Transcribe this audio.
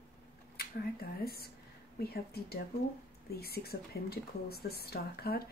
Alright guys, we have the Devil, the Six of Pentacles, the Star card.